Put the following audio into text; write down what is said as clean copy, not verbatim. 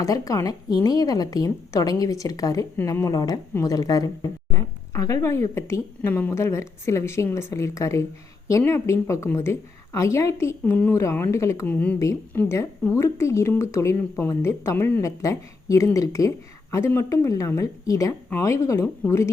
அதற்கான இணையதளத்தையும் தொடங்கி வச்சிருக்காரு நம்மளோட முதல்வர். அகழ்வாய்வை பற்றி நம்ம முதல்வர் சில விஷயங்களை சொல்லியிருக்காரு. என்ன அப்படின்னு பார்க்கும்போது 5300 ஆண்டுகளுக்கு முன்பே இந்த உருக்கு இரும்பு தொழில்நுட்பம் வந்து தமிழ்நிலத்தில் இருந்திருக்கு. அது மட்டும் இல்லாமல் இதை ஆய்வுகளும் உறுதி.